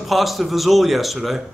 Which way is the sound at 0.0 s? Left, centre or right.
Centre.